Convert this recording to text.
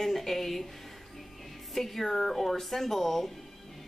A figure or symbol.